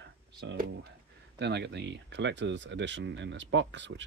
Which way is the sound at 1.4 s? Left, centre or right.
Right.